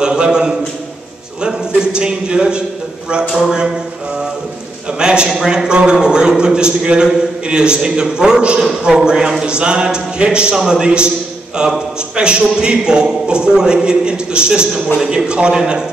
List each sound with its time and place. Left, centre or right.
0.0 s a sound: centre
1.4 s speech: centre
4.9 s a man's voice: centre